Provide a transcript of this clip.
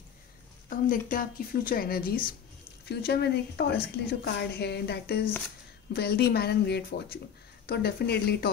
अब हम देखते हैं आपकी future energies. Future में देखिए टॉरस के लिए जो कार्ड है that is wealthy man and great fortune. तो डेफिनेटली।